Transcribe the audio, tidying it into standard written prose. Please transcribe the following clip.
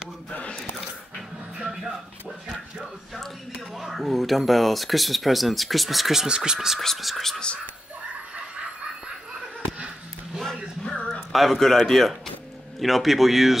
Ooh, dumbbells, Christmas presents, Christmas, Christmas, Christmas, Christmas, Christmas. I have a good idea. You know, people use